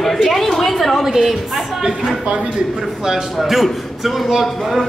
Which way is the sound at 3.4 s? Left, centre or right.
Centre.